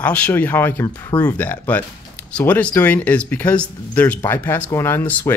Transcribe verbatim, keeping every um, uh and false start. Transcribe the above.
I'll show you how I can prove that. But so what it's doing is, because there's bypass going on in the switch,